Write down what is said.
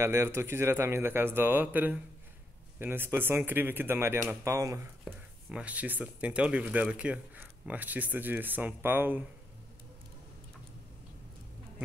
Galera, eu tô aqui diretamente da Casa da Ópera, vendo uma exposição incrível aqui da Mariana Palma, uma artista, tem até o livro dela aqui, ó, uma artista de São Paulo.